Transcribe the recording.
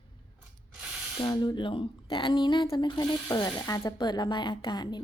ก็รูดลง แต่อันนี้น่าจะไม่ค่อยได้เปิด อาจจะเปิดระบายอากาศนิด